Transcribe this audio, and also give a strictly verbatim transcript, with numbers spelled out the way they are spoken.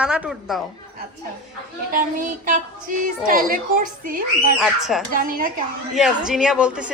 বানাটুট দাও। আচ্ছা, এটা আমি কাচ্চি স্টাইলে করছি, বাট আচ্ছা। জানি না কেমন। ইয়েস, জিনিয়া বলতেছে।